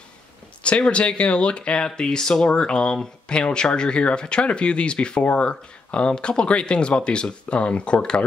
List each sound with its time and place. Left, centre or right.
0.7 s speech: left